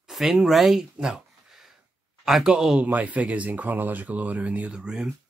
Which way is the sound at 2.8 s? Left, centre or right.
Right.